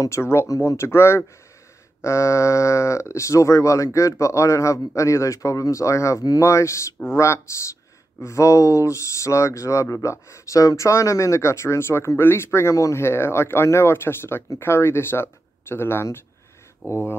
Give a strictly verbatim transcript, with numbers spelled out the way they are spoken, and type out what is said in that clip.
To rot and one to grow. Uh, this is all very well and good, but I don't have any of those problems. I have mice, rats, voles, slugs, blah, blah, blah. So I'm trying them in the guttering so I can at least bring them on here. I, I know I've tested, I can carry this up to the land, or